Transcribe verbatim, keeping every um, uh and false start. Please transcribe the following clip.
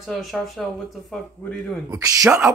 So, Sharp Shell, what the fuck? What are you doing? Shut up.